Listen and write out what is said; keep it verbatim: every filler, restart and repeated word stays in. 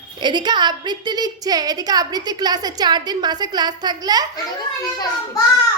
এদিকে আবৃত্তি লিখছে, এদিকে আবৃত্তি ক্লাসে চার দিন মাসে ক্লাস থাকলে।